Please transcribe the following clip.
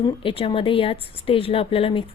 याच्यामध्ये याच स्टेजला आपल्याला मिक्स.